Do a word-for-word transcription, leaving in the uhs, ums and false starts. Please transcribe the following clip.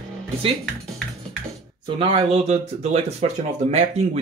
You see? So now I loaded the latest version of the mapping with